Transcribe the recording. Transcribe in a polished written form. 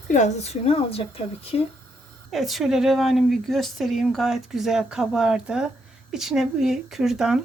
Biraz da suyunu alacak tabii ki. Evet, şöyle revanimi bir göstereyim. Gayet güzel kabardı. İçine bir kürdan.